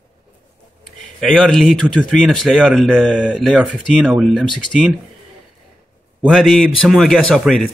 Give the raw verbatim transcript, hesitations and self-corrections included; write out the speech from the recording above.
عيار اللي هي مئتين وثلاثة وعشرين، نفس العيار ال AR خمسة عشر أو ال إم ستة عشر، وهذه بسموها gas operated.